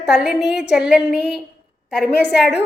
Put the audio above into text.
తల్లిని చెల్లెల్ని తరిమేశాడు.